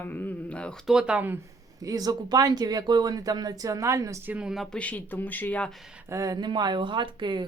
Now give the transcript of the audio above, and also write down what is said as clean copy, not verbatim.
хто там із окупантів, якої вони там національності, ну, напишіть, тому що я не маю гадки.